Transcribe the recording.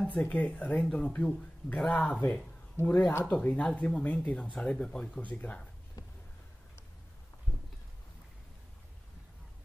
Che rendono più grave un reato che in altri momenti non sarebbe poi così grave.